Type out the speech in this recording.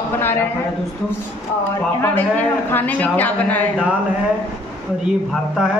बना रहे हैं दोस्तों। और यहाँ देखिए हम खाने में क्या बनाए हैं, दाल है और ये भरता है।